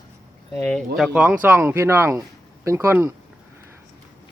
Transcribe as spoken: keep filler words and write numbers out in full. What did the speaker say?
เอ่อเจ้าของซ่องพี่น้องเป็นคน